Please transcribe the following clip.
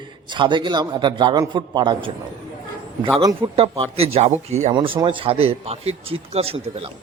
ছাদে গেলাম একটা ড্রাগন ফ্রুট পাড়ার জন্য। ড্রাগন ফ্রুটটা পাড়তে যাবো কি, এমন সময় ছাদে পাখির চিৎকার শুনতে পেলাম।